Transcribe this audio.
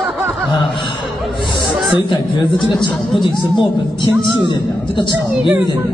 啊，所以感觉这个场不仅是墨尔本天气有点凉，这个场也有点凉。